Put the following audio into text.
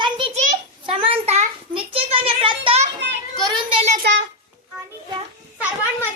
संधीची समानता निश्चितपणे प्राप्त करून देण्याचा आणि त्या सर्वांमध्ये.